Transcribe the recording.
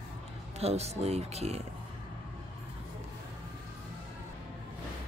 Post sleeve kit.